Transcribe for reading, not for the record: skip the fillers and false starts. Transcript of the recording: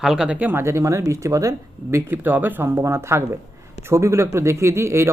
হালকা থেকে মাঝারি মানের বৃষ্টিপাতের বিক্ষিপ্তভাবে সম্ভাবনা থাকবে। ছবিগুলো একটু দেখিয়ে দিই। এই।